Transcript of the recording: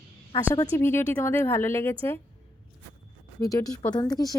আশা করছি ভিডিওটি তোমাদের ভালো লেগেছে। ভিডিওটি প্রথম থেকে শেষ।